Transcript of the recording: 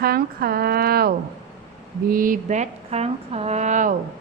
ค้างคาว B bat ค้างคาว